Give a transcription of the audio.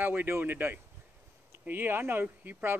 How we doing today? Yeah, I know you probably